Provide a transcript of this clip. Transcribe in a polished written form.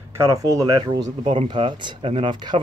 Cut off all the laterals at the bottom parts, and then I've covered